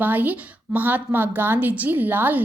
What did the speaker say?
Mahatma Gandhiji, Lal.